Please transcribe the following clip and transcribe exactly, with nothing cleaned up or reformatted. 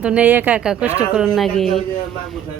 তো নেই, একা একা কষ্ট করুন নাকি।